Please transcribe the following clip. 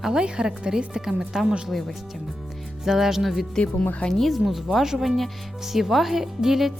але й характеристиками та можливостями. Залежно від типу механізму зважування, всі ваги діляться.